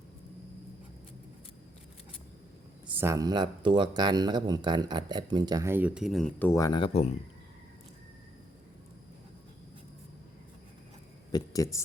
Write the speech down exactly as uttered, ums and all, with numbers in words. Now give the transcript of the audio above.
สำหรับตัวกันนะครับผมการอัดแอดมินจะให้อยู่ที่ หนึ่ง ตัวนะครับผม เป็น เจ็ด